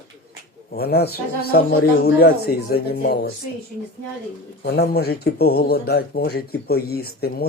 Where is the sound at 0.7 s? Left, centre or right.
Left.